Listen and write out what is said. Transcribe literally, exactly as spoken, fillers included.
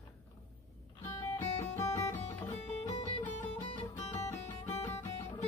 (no speech)